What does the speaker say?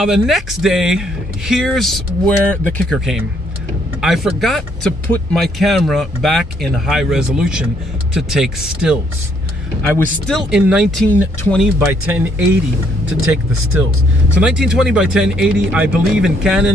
Now the next day, here's where the kicker came. I forgot to put my camera back in high resolution to take stills. I was still in 1920 by 1080 to take the stills. So 1920 by 1080, I believe in Canon.